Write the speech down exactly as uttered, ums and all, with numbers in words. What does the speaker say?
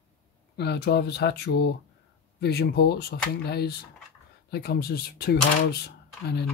uh, driver's hatch or vision ports, I think that is. That comes as two halves, and then.